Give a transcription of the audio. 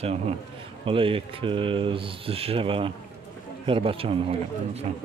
Olejek z drzewa herbacianego.